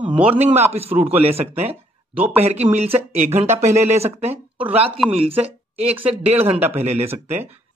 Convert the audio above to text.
Morning में आप इस फ्रूट को ले सकते हैं, दोपहर की मील से 1 घंटा पहले ले सकते हैं और रात की मील से 1 से 1.5 घंटा पहले ले सकते हैं।